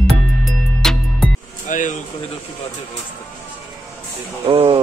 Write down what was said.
Aí o corredor que bate gosta. Ô.